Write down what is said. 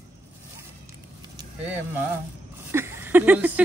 हे माँ तुलसी।